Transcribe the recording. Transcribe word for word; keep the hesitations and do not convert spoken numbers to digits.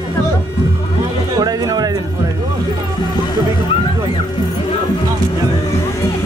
ओढाइदिनु ओढाइदिनु ओढाइदिनु।